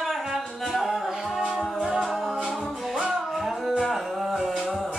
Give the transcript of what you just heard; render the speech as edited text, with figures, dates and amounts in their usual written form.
Had love, had love.